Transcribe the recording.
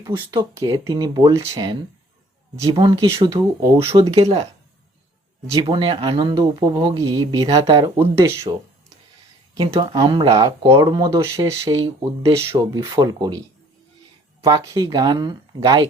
পুস্তককে তিনি বলছেন, জীবন কি শুধু ঔষধ গেলা? জীবনে আনন্দ উপভোগই বিধাতার উদ্দেশ্য, কিন্তু আমরা কর্মদোষে সেই উদ্দেশ্য বিফল করি। পাখি গান গায়।